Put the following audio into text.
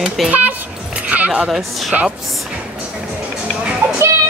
Anything in the other shops.